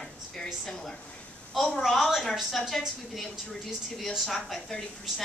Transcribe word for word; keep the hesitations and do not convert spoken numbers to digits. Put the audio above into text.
It's very similar. Overall, in our subjects, we've been able to reduce tibial shock by thirty percent.